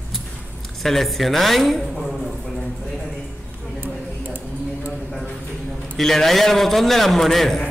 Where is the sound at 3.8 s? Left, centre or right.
Right.